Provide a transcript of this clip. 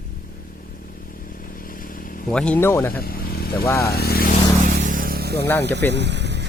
หัวฮีโน่นะครับ แต่ว่า ช่วงล่างจะเป็น